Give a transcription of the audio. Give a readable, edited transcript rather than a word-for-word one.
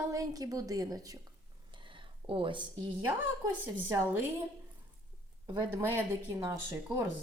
Маленький будиночок. Ось, і якось взяли ведмедики наші.